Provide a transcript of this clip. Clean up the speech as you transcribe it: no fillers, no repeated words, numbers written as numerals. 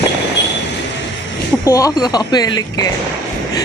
ಹೋಗೋ ಮೇಲಕ್ಕೆ.